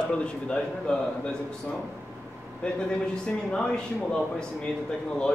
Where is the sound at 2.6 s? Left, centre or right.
Centre.